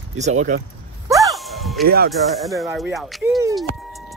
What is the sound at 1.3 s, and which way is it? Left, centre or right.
Music, centre.